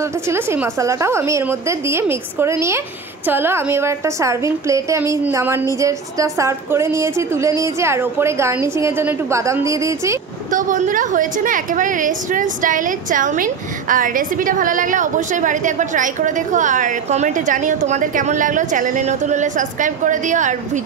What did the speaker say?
ছিল সেই মশলাটাও আমি এর মধ্যে দিয়ে মিক্স করে নিয়ে চলো আমি এবার একটা সার্ভিং প্লেটে আমি আমার নিজেরটা সার্ভ করে নিয়েছি, তুলে নিয়েছি। আর ওপরে গার্নিশিংয়ের জন্য একটু বাদাম দিয়ে দিয়েছি। তো বন্ধুরা, হয়েছে না একেবারে রেস্টুরেন্ট স্টাইলের চাউমিন। আর রেসিপিটা ভালো লাগলে অবশ্যই বাড়িতে একবার ট্রাই করে দেখো, আর কমেন্টে জানিও তোমাদের কেমন লাগলো। চ্যানেলে নতুন হলে সাবস্ক্রাইব করে দিও, আর।